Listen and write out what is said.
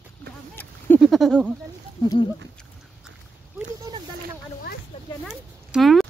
Dami. Pwede tayo nagdala ng ano as, lagyanan. Hmm?